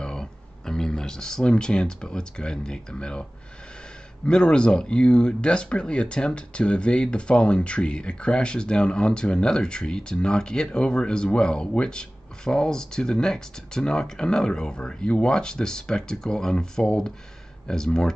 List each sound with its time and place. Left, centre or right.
0.0 s speech: centre
4.3 s speech: left